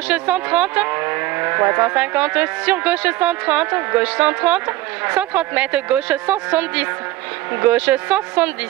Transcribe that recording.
Gauche 130, 350 sur gauche 130, gauche 130, 130 mètres, gauche 170, gauche 170.